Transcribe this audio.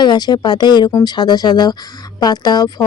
গাছের পাতায় এরকম সাদা সাদা পাতা।